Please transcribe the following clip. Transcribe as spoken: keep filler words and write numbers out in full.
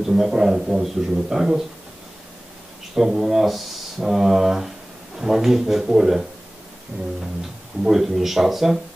Направим полностью уже вот так вот, чтобы у нас э, магнитное поле э, будет уменьшаться.